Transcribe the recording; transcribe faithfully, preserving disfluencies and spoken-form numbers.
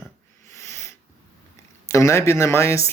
В небі немає.